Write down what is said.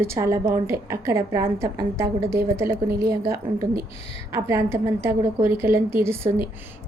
చాలా బాగుంటాయి. అక్కడ ప్రాంతం అంతా కూడా దేవతలకు నిలయంగా ఉంటుంది. ఆ ప్రాంతం అంతా కూడా కోరికలను తీరుస్తుంది.